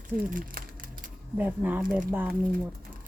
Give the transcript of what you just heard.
ซีนี่แบบหนาแบบบางมีหมด